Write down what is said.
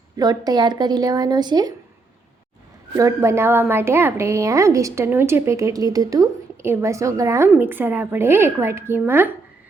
લોટ તૈયાર કરી લેવાનો છે. લોટ બનાવવા માટે આપણે અહીંયા ગિસ્ટરનું જે પેકેટ લીધું હતું એ 200 ગ્રામ મિક્સર આપણે એક વાટકીમાં.